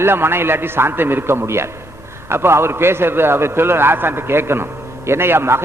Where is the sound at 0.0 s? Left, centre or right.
Right.